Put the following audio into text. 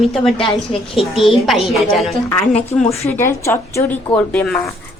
আমি তো আবার ডাল ছেড়ে খেতেই পারি না জানো। আর নাকি মুসুরি ডাল চচ্চড়ি করবে মা।